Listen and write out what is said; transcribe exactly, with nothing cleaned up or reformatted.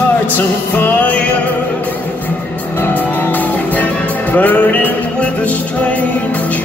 Heart's on fire, burning with a strange.